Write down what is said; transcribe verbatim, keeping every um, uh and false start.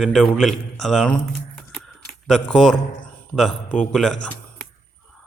ഇതിന്റെ ഉള്ളിൽ അതാണ് the core, the പൂക്കുല.